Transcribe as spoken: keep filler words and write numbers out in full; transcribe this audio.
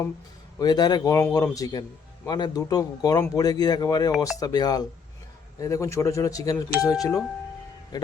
ওয়েদারে গরম গরম চিকেন, মানে দুটো গরম পড়ে গিয়ে একেবারে অবস্থা বেহাল। এই দেখুন, ছোটো ছোটো চিকেনের পিস হয়েছিল। এটা।